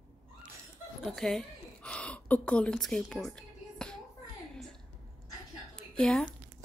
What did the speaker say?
Okay. A golden skateboard. Yeah.